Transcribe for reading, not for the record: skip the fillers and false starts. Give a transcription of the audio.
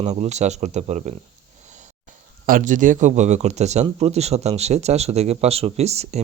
পোনাগুলো চাষ করতে পারবেন। আর যদি এককভাবে করতে চান, প্রতি শতাংশে 400 থেকে 500 পিস এই।